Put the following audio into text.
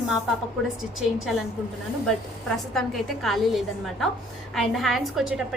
మా పాపకు కూడా స్టిచ్ చేయించాలనుకుంటున్నాను, బట్ ప్రస్తుతానికైతే ఖాళీ లేదనమాట. అండ్ హ్యాండ్స్కి వచ్చేటప్పటికి.